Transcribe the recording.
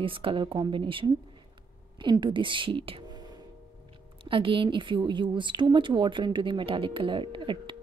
This color combination into this sheet. Again, if you use too much water into the metallic color, it